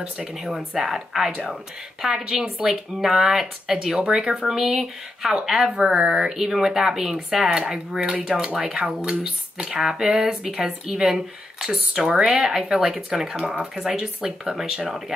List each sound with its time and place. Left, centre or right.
0.3 s speech: centre; by 6.2 s right
6.2 s speech: centre